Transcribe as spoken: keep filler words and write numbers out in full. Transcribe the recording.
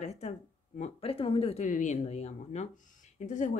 Esta, para este momento que estoy viviendo, digamos, ¿no? Entonces, bueno.